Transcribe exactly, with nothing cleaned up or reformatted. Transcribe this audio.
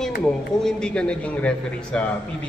Tingin mo, kung hindi ka naging referee sa P B